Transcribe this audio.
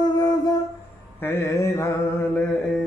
सा।